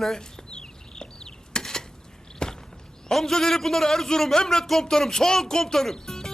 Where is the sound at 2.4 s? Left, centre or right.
Centre.